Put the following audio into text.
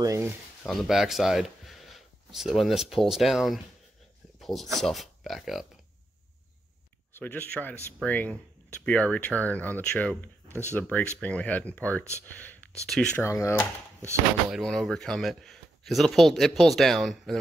Spring on the back side so that when this pulls down, it pulls itself back up. So we just tried a spring to be our return on the choke. This is a brake spring we had in parts. It's too strong though. The solenoid won't overcome it because it pulls down, and then